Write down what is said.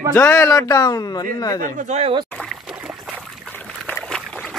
जय लकडाउन भन्नु न। जय होस्।